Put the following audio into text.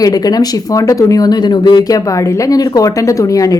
എടുക്കണം. ഷിഫോണിന്റെ തുണിയൊന്നും ഇതിന് ഉപയോഗിക്കാൻ പാടില്ല. ഞാനൊരു കോട്ടന്റെ തുണിയാണ്.